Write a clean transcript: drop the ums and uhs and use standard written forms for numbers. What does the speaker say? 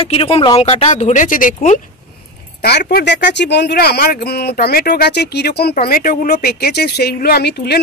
কিরকম লঙ্কাটা ধরেছে দেখুন। তারপর দেখাচ্ছি বন্ধুরা আমার টমেটো গাছে কিরকম টমেটোগুলো পেকেছে, সেইগুলো আমি তুলে।